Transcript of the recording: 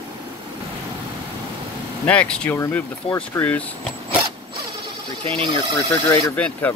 Next, you'll remove the four screws retaining your refrigerator vent cover.